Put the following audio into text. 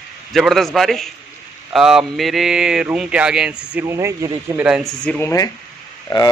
ज़बरदस्त बारिश। मेरे रूम के आगे एनसीसी रूम है, ये देखिए मेरा एनसीसी रूम है।